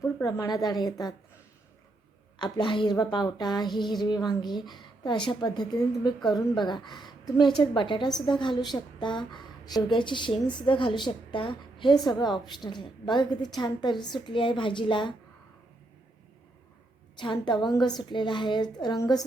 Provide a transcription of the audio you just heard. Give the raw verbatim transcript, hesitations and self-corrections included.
प्रमाणात आढळतात. आपला हा हिरवा पावटा, ही हिरवी वांगी, तर अशा पद्धतीने तुम्ही करून बघा. तुम्ही याच्यात बटाटासुद्धा घालू शकता, शेवग्याची शेंगसुद्धा घालू शकता. हे सगळं ऑप्शनल आहे. बघा किती छान तरी सुटली आहे भाजीला, छान तवंग सुटलेला आहे, रंग.